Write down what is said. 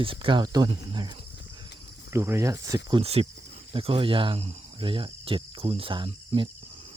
29 ต้นนะครับ ปลูกระยะ 10คูณ10 แล้วก็ยางระยะ7คูณ3เมตร